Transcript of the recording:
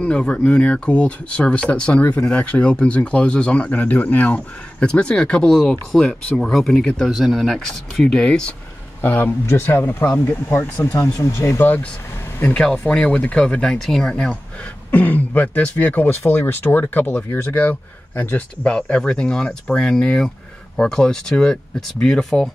Over at Moon Air Cooled serviced that sunroof, and it actually opens and closes. I'm not going to do it now. It's missing a couple of little clips, and we're hoping to get those in the next few days. Just having a problem getting parts sometimes from JBugs in California with the COVID-19 right now. But this vehicle was fully restored a couple of years ago, and just about everything on it's brand new or close to it. It's beautiful.